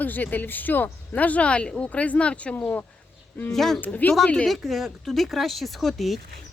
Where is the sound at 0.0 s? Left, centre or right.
Left.